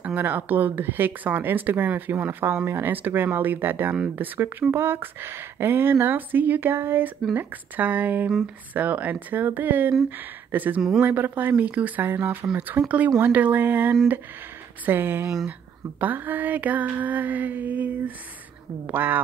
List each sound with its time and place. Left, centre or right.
0.0 s speech: right
7.3 s mantra: right
9.3 s speech: right
10.0 s mantra: right
12.0 s speech: right
12.8 s mantra: right
13.2 s speech: right
16.0 s mantra: right
18.9 s speech: right